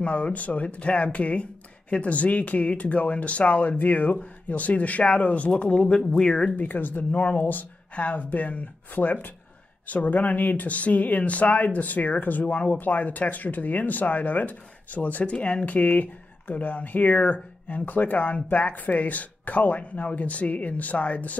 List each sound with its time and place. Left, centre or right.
0.0 s speech: left
6.5 s speech: left